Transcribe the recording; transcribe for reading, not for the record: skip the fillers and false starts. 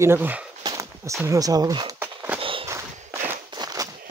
Ina ko. Asan ang asawa ko?